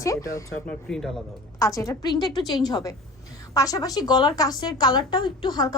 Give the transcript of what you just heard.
এটা হচ্ছে আপনার প্রিন্ট আলাদা হবে। আচ্ছা, এটা প্রিন্ট একটু চেঞ্জ হবে, পাশাপাশি গলার কাছের কালারটাও একটু হালকা।